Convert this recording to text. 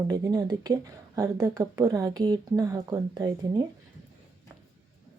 ಅದಕ್ಕೆ ಅರ್ಧ ಕಪ್ಪು ರಾಗಿ ಹಿಟ್ಟನ್ನ ಹಾಕ್ಕೊತಾ ಇದ್ದೀನಿ.